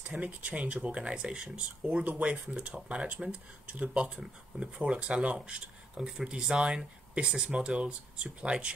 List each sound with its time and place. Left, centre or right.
0.1 s speech: right
2.0 s speech: right
2.4 s speech: right
5.9 s speech: centre